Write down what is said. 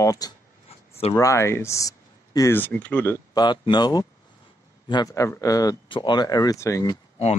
The rice is included, but no, you have to order everything.